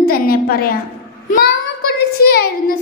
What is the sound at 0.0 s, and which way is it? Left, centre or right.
Speech, left.